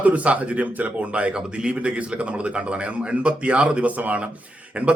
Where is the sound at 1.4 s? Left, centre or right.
Right.